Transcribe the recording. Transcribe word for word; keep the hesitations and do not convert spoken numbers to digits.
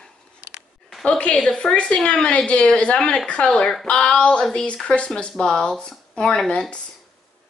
Okay, the first thing I'm gonna do is I'm gonna color all of these Christmas balls, ornaments.